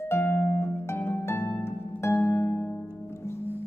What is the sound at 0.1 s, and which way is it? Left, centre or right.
Harp, left.